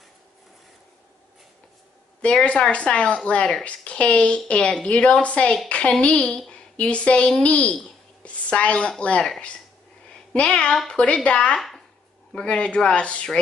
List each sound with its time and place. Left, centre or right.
2.2 s a woman's voice: centre
8.2 s a sound: centre
9.0 s a woman's voice: centre
10.3 s a woman's voice: centre